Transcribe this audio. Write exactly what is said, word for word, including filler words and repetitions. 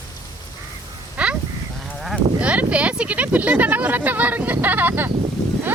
ஆ? வேற பேசிக்கிட்டே பிள்ளை தடவுறத பாருங்க.